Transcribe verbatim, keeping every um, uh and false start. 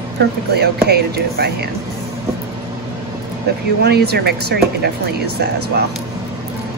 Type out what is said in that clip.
Perfectly okay to do it by hand. But if you want to use your mixer, you can definitely use that as well.